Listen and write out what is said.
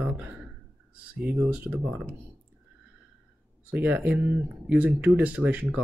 Top, C goes to the bottom. So yeah, in using two distillation